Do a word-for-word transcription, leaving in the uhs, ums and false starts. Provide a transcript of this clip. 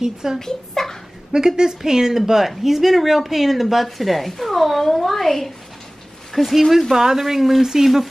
Pizza. Pizza. Look at this pain in the butt. He's been a real pain in the butt today. Oh, why? Because he was bothering Lucy before.